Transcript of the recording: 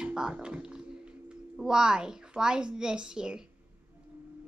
Bottle. Why? Why is this here?